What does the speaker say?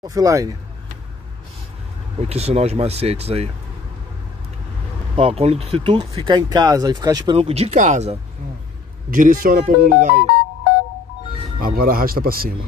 Offline. Vou te ensinar os macetes aí. Ó, se tu ficar em casa e ficar esperando de casa, direciona pra algum lugar aí. Agora arrasta pra cima.